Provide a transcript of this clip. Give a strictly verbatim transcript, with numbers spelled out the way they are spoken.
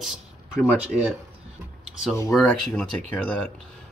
That's pretty much it. So we're actually gonna take care of that.